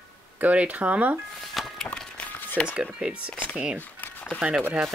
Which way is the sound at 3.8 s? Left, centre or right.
Left.